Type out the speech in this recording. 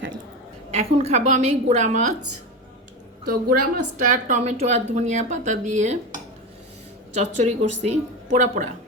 খাই। এখন খাবো আমি গুঁড়া মাছ। তো গুঁড়া মাছটা টমেটো আর ধনিয়া পাতা দিয়ে চচ্চড়ি করছি, পোড়া পোড়া।